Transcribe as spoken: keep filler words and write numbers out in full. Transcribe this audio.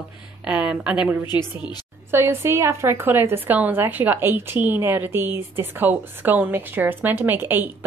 Um, and then we'll reduce the heat. So you'll see after I cut out the scones, I actually got eighteen out of these, this scone mixture. It's meant to make eight, but